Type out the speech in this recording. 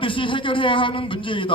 반드시 해결해야 하는 문제이다.